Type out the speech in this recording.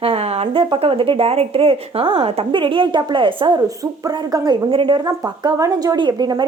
அந்த பக்கம் வந்துட்டு டேரக்டரு, தம்பி ரெடி ஆகிட்டாப்ல சார், சூப்பராக இருக்காங்க, இவங்க ரெண்டு பேரும் தான் பக்காவான ஜோடி அப்படின்ற மாதிரி.